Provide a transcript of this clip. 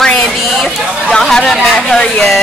Brandy. Y'all haven't met her yet.